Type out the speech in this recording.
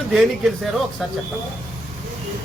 దేనికి గెలిచారో ఒకసారి చెప్పండి.